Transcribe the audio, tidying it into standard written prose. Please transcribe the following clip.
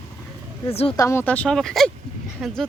জুতা মোতা সব, এই।